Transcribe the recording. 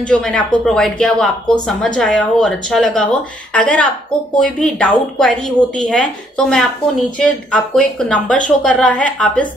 जो मैंने आपको प्रोवाइड किया वो आपको समझ आया हो और अच्छा लगा हो। अगर आपको कोई भी डाउट क्वेरी होती है तो मैं आपको नीचे आपको एक नंबर शो कर रहा है, आप इस